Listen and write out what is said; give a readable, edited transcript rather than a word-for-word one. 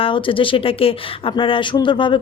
হচ্ছে যে সেটাকে আপনারা সুন্দরভাবে।